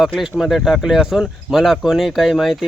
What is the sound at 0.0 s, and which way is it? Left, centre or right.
Speech, centre.